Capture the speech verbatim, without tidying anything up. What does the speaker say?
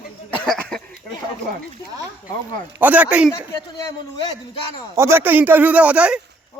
অজয় একটা ইন- অজয় একটা ইন্টারভিউ দে অজয়।